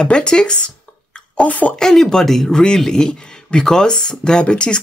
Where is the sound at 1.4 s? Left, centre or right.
Left.